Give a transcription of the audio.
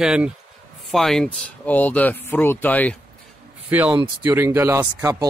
Can find all the fruit I filmed during the last couple.